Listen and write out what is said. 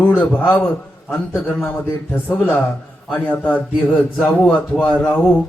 भाव अंतकरणामध्ये ठसवला आणि आता देह जावो अथवा राहो.